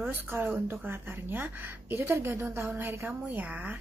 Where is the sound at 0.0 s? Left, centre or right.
Right.